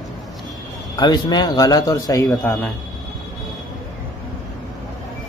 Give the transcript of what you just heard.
अब इसमें गलत और सही बताना है।